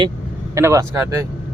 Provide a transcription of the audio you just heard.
কেনেকুৱা? নমস্কাৰ দেই।